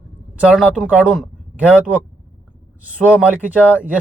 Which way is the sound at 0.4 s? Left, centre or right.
Centre.